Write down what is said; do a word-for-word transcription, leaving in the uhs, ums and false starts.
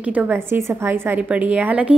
की तो वैसे ही सफाई सारी पड़ी है, हालांकि।